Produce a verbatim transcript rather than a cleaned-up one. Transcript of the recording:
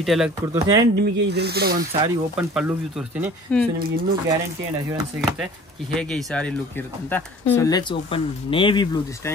Detail ಆಗಿ ಕೊಡ್ತೀನಿ. And ನಿಮಗೆ ಇದ್ರಲ್ಲಿ ಕೂಡ ಒಂದು ಸಾರಿ ಓಪನ್ ಪಲ್ಲು ವ್ಯೂ ತೋರಿಸ್ತೀನಿ. ಸೊ ನಿಮಗೆ ಇನ್ನೂ guarantee and assurance ಸಿಗುತ್ತೆ ಈ ಹೇಗೆ ಈ ಸಾರಿ ಲುಕ್ ಇರುತ್ತೆ ಅಂತ. So let's open navy blue this time.